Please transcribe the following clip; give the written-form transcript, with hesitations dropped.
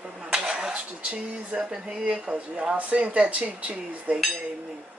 Put my little extra cheese up in here because y'all seen that cheap cheese they gave me.